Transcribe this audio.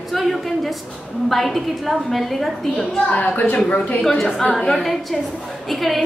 So you can just బయటికి ఇట్లా మెల్లిగా తీయొచ్చు. కొంచెం రొటేట్. కొంచెం రొటేట్ చేస్తే ఇక్కడ.